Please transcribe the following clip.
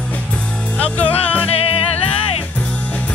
I'll go on LA.